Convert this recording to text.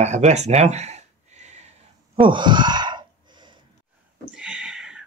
Out of breath now. Oh.